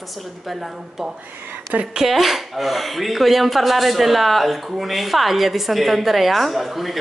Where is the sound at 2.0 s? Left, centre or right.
Centre.